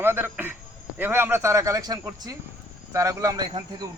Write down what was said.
আমাদের এভাবে আমরা চারা কালেকশন করছি। চারাগুলো আমরা এখান থেকে।